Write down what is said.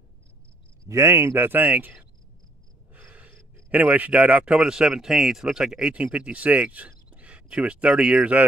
James, I think. Anyway, she died October the 17th, looks like 1856. She was 30 years old.